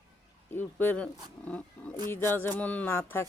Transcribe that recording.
উপরের ইটা যেমন না থাকে।